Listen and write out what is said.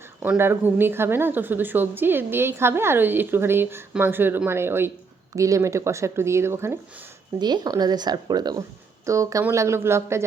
ওনারা আর ঘুগনি খাবে না, তো শুধু সবজি দিয়েই খাবে। আর ওই একটুখানি মাংসের মানে ওই গিলে মেটে কষা একটু দিয়ে দেবো ওখানে, দিয়ে ওনাদের সার্ভ করে দেবো। তো কেমন লাগলো ব্লগটা?